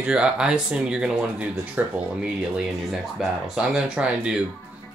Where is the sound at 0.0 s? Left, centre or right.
Centre.